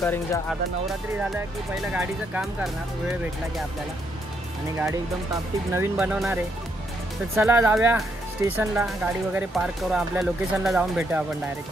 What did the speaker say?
करिंगचा. आता नवरात्री झाल्या की पहिलं गाडीचं काम करणार, वेळ भेटला की आपल्याला, आणि गाडी एकदम टापटीप नवीन बनवणार आहे. तर चला जाऊया स्टेशनला, गाडी वगैरे पार्क करू, आपल्या लोकेशनला जाऊन भेटूया आपण डायरेक्ट.